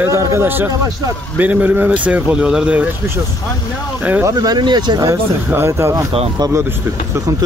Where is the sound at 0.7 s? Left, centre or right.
Right.